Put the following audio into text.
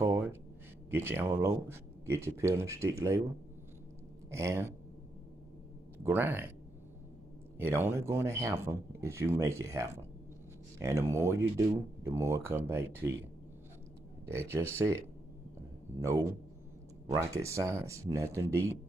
Cards, get your envelopes, get your peel and stick label, and grind. It only going to happen if you make it happen. And the more you do, the more it come back to you. That's just it. No rocket science, nothing deep.